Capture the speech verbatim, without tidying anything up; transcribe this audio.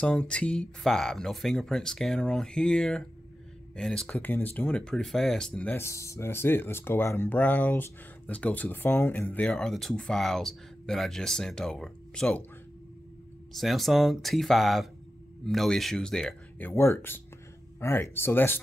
T five, no fingerprint scanner on here, and it's cooking, it's doing it pretty fast, and that's that's it. Let's go out and browse. Let's go to the phone, and there are the two files that I just sent over. So Samsung T five, no issues there. It works. All right, so that's